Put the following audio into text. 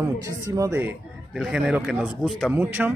Muchísimo del género que nos gusta mucho.